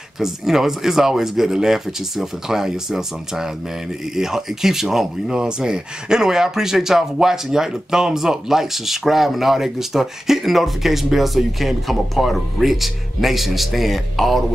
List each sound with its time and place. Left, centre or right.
0.2 s speech: centre